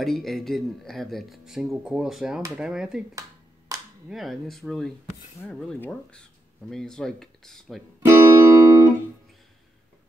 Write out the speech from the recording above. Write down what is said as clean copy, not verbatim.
And it didn't have that single coil sound, but I mean, I think, yeah, and this really, yeah, it really works. I mean, it's like.